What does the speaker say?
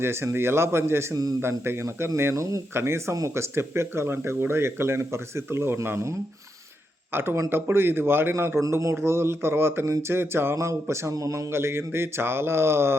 చేసింది. ఎలా పనిచేసిందంటే గనక నేను కనీసం ఒక స్టెప్ ఎక్కాలంటే కూడా ఎక్కలేని పరిస్థితుల్లో ఉన్నాను. అటువంటప్పుడు ఇది వాడిన 2, 3 రోజుల తర్వాత నుంచే చాలా ఉపశమనం కలిగింది. చాలా.